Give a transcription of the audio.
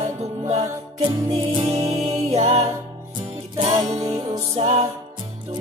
Gugma kaniya kita hiniusa.